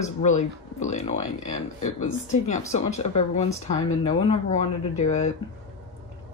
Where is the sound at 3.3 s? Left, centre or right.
Centre.